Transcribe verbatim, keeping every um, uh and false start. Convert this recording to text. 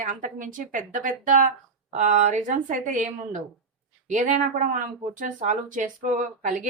అంతకు మించి పెద్ద పెద్ద రీజన్స్ అయితే ఏముండవు. ఏదైనా కూడా మనం కూర్చొని సాల్వ్ చేసుకోగలిగే.